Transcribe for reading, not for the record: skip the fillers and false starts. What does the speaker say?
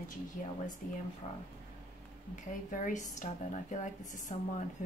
Energy here was the Emperor. Okay, very stubborn. I feel like this is someone who